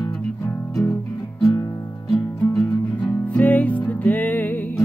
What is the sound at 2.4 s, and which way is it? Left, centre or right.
Music, centre.